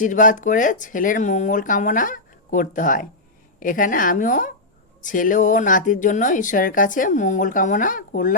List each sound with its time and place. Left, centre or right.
0.0 s speech: left